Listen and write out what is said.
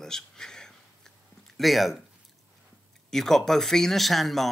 Leo, you've got both Venus and Mars.